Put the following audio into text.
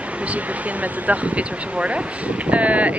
Dus ik begin met de dag fitter te worden.